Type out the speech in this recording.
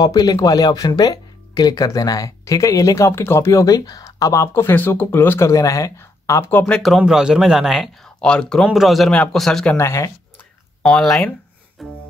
Copy link वाले option पे click कर देना है। ठीक है, ये लिंक आपकी कॉपी हो गई। अब आपको फेसबुक को क्लोज कर देना है। आपको अपने क्रोम ब्राउज़र में जाना है और क्रोम ब्राउज़र में आपको सर्च करना है ऑनलाइन।